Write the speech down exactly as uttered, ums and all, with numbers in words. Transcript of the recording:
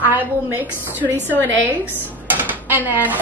I will mix chorizo and eggs, and then